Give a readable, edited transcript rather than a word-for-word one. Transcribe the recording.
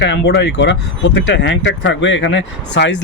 Embroidery করা, প্রত্যেকটা hang tag থাকবে। এখানে সাইজ।